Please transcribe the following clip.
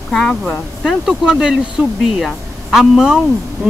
Tanto quando ele subia a mão.